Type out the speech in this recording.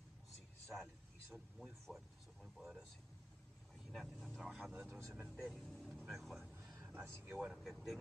Sí, salen y son muy fuertes, son muy poderosos. Imagínate, estás trabajando dentro de un cementerio, no es joda. Así que bueno, que tengan.